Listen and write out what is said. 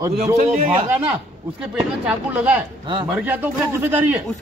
और जो भागा ना उसके पेट में चाकू लगा है, मर गया तो क्या जिम्मेदारी है?